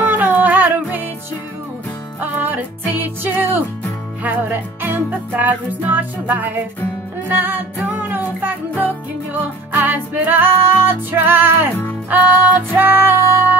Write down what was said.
Don't know how to reach you or to teach you how to empathize. It's not your life, and I don't know if I can look in your eyes, but I'll try, I'll try.